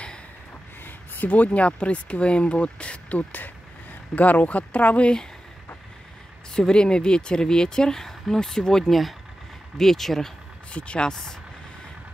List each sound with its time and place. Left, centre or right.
0.8 s speech: left
6.5 s speech: centre
10.7 s speech: left
11.1 s speech: centre